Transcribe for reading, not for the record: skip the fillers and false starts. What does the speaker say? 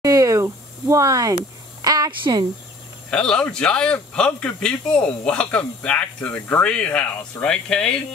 2, 1, action. Hello, giant pumpkin people. Welcome back to the greenhouse, right, Kade?